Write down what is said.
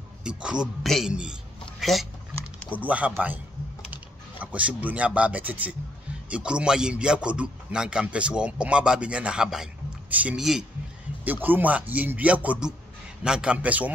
Ekuro bɛn nie? Hwɛ, kwadu ahaban. Akwasi Buroni aba abɛtete. Ekuro mu a yɛndua kwadu na nka mpɛ sɛ wɔn aba abɛnya n'ahaban. Tie me yie. Ekuro mu a yɛndua kwadu na nka mpɛ sɛ wɔn.